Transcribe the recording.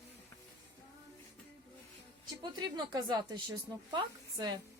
Чи потрібно казати, що Снопак – це